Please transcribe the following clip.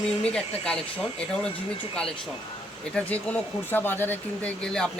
Unique একটা collection, এটা হলো Jimmy Choo collection. এটা যে কোনো খুচরা বাজারে কিনতে গেলে আপনি